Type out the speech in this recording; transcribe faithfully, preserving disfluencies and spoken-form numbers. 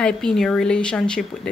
Hyping your relationship with the